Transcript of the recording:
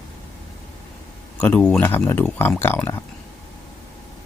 ก็ดูนะครับเราดูความเก่านะครับ